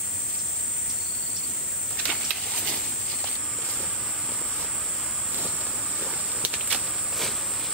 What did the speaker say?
(no speech)